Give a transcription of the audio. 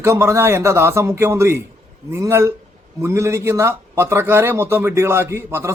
ചുരുക്കം പറഞ്ഞാൽ എന്റെ ദാസ മുഖ്യമന്ത്രി, നിങ്ങൾ മുന്നിലിരിക്കുന്ന പത്രക്കാരെ മൊത്തം വിഡ്ഢികളാക്കി, പത്ര